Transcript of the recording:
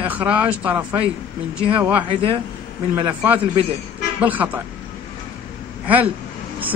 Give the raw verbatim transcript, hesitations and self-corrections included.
إخراج طرفي من جهة واحدة من ملفات البدء بالخطأ. هل؟